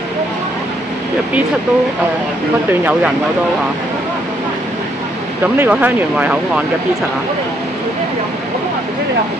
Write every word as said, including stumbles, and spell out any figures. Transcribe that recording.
呢個 B 七都誒、不斷有人喎都嚇。咁呢個香園圍口岸嘅 B 七啊。